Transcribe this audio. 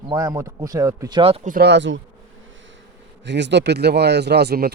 Маємо таку ще відпечатку зразу. Гніздо підливає зразу.